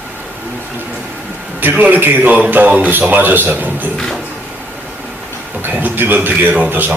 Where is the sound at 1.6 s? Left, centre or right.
Right.